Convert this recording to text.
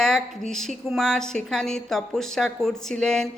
এক ঋষিকুমার সেখানে তপস্যা করছিলেন।